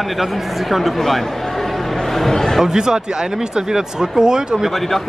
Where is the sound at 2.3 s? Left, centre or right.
Centre.